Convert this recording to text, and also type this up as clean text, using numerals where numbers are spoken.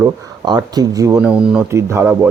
আর্থিক জীবনে উন্নতির ধারা।